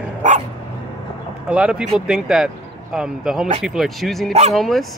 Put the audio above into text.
A lot of people think that the homeless people are choosing to be homeless.